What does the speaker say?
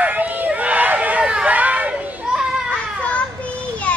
A co pije?